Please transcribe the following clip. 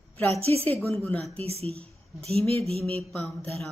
प्राची से गुनगुनाती सी धीमे धीमे पांव धरा।